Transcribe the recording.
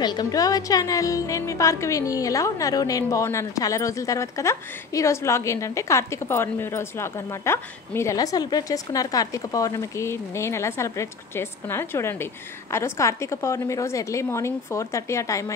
Welcome to our channel. నేను మీ భార్గవిని. ఎలా ఉన్నారు? నేను బాగున్నాను. చాలా రోజుల తర్వాత కదా. ఈ రోజు వ్లాగ్ ఏంటంటే కార్తీక పౌర్ణమి రోజు వ్లాగ్ అనమాట. మీరు ఎలా సెలబ్రేట్ చేసుకున్నారు కార్తీక పౌర్ణమికి, నేను ఎలా సెలబ్రేట్ చేసుకున్నానో చూడండి. ఆ రోజు కార్తీక పౌర్ణమి రోజు ఎర్లీ మార్నింగ్ 4:30 ఆ టైం.